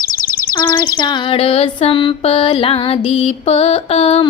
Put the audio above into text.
आषाढ संपला दीप.